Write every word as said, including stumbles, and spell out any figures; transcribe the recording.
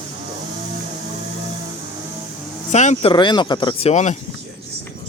Центр, ринок, атракціони.